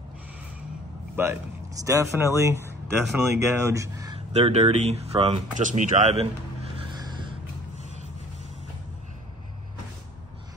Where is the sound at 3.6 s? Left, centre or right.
Centre.